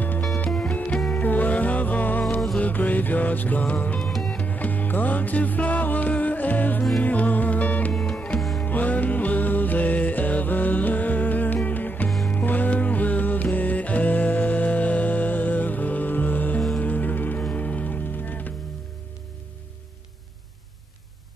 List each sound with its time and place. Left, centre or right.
0.5 s music: centre
1.2 s music: left
4.0 s music: centre
4.4 s music: left
7.9 s music: centre
8.6 s music: left
17.4 s music: left